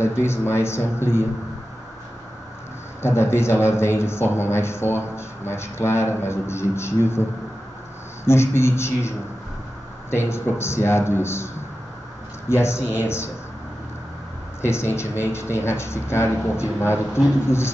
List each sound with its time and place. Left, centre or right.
0.0 s speech: left
3.0 s speech: left
8.3 s speech: left
10.1 s speech: left
14.6 s speech: left